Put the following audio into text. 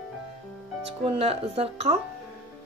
تكون زرقاء.